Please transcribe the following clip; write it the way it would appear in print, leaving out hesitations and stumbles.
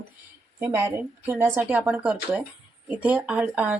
हे मॅरिनेट करण्यासाठी आपण करतोय. इथे.